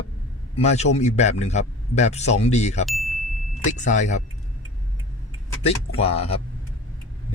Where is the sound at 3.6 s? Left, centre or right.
Centre.